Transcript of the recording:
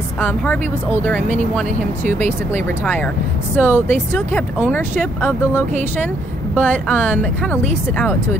Harvey was older and Minnie wanted him to basically retire. So they still kept ownership of the location, but kind of leased it out to a